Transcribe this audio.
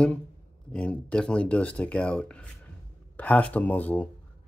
And definitely does stick out past the muzzle.